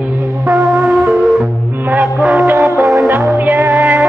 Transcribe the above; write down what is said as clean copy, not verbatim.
Mas kuv rov pom ntau yam.